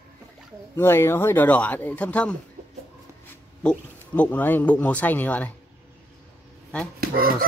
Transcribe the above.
Người nó hơi đỏ đỏ, thâm thâm. Bụng nó bụng màu xanh này các bạn này. Đấy, bụng màu xanh.